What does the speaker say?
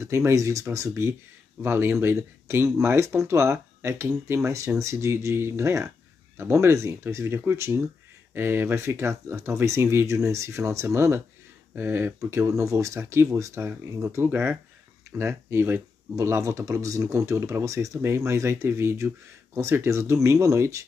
Tem mais vídeos pra subir, valendo ainda. Quem mais pontuar é quem tem mais chance de ganhar. Tá bom, belezinha? Então esse vídeo é curtinho. Vai ficar talvez sem vídeo nesse final de semana, porque eu não vou estar aqui, vou estar em outro lugar, né? E lá vou estar produzindo conteúdo pra vocês também, mas vai ter vídeo com certeza domingo à noite.